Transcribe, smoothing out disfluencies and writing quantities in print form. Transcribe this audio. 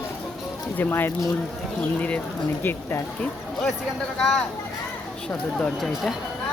এই যে মায়ের মূল মন্দিরের মানে গেটটা আর কি, সদর দরজা এটা।